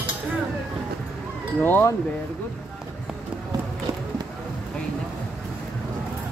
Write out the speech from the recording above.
Yun, very good. Okay na.